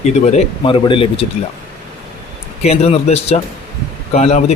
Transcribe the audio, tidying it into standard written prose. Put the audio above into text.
ഇതുവരെ മറുപടി ലഭിച്ചിട്ടില്ല. കേന്ദ്രം നിർദ്ദേശിച്ച കാലാവധി.